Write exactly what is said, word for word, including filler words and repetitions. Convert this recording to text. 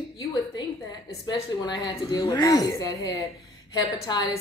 You would think that, especially when I had to deal with Man. Bodies that had hepatitis.